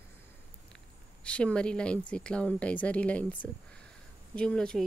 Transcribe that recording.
Shimmery lines ఇట్లా ఉంటాయి, zari lines. జూమ్లో.